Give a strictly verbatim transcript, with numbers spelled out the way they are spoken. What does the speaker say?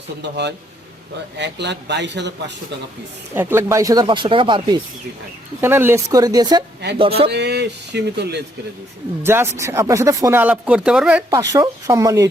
পছন্দ হয় তো এক লাখ বাইশ হাজার পাঁচশো টাকা পিস। এক লাখ বাইশ হাজার পাঁচশো টাকা পার পিস। জি ভাই। এখানে লেস করে দিয়েছেন দর্শক। একবারে সীমিত লেজ করে দিয়েছে। জাস্ট আপনার সাথে ফোনে আলাপ করতে পারবে, পাঁচশো সম্মানীয়।